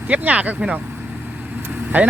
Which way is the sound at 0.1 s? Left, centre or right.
Right.